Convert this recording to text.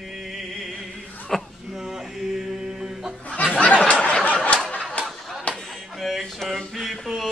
Not here. She makes her people.